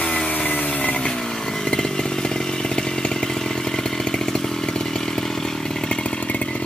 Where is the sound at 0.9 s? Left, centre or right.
Centre.